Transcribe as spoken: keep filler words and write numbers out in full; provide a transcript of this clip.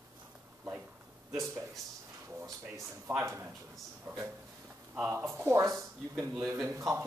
Like this space, or space in five dimensions, okay? Uh, of course, you can live in complex.